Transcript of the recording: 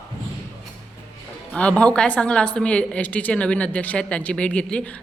भाऊ, काय सांगाल, आज तुम्ही STचे नवीन अध्यक्ष आहेत, त्यांची भेट घेतली.